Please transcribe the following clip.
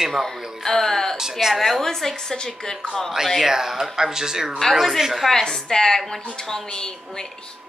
Came out really fucking Yeah, that was like such a good call. Like, Yeah, I was just, it really I was impressed that when he told me when.